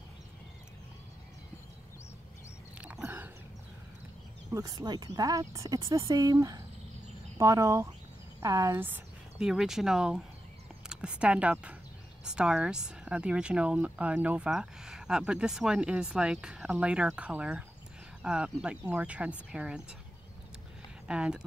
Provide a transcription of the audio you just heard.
Looks like that. It's the same bottle as the original stand-up Staarz, the original Nova, but this one is like a lighter color, like more transparent. And